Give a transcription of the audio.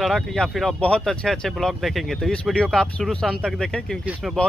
सड़क या फिर आप बहुत अच्छे अच्छे ब्लॉग देखेंगे। तो इस वीडियो का आप शुरू से अंत तक देखें क्योंकि इसमें बहुत।